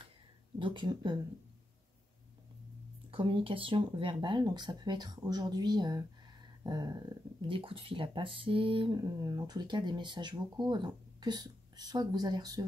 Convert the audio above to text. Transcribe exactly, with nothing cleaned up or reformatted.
Donc, euh, communication verbale, donc ça peut être aujourd'hui euh, euh, des coups de fil à passer, euh, en tous les cas des messages vocaux, donc que ce, soit que vous allez recevoir.